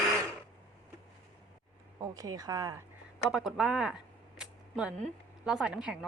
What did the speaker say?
โอเคค่ะ ก็ปรากฏว่า เหมือนเราใส่น้ำแข็ง